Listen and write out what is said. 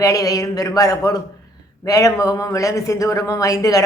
வேலை வயிறும் பெரும்பார கோடும் வேழமுகமும் விலங்கு சிந்தூரமும் ஐந்து.